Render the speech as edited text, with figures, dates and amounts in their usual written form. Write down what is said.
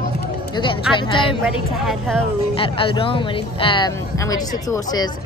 You're getting the train At the dome, ready to head home. At the dome, ready. And we're just exhausted.